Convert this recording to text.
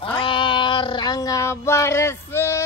रंग बरसे।